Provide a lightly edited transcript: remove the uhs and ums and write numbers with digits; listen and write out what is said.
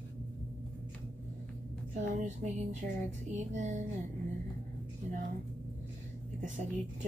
So I'm just making sure it's even and, you know, like I said, you